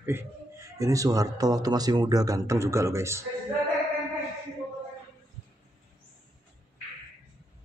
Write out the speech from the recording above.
Ini Soeharto waktu masih muda ganteng juga loh guys.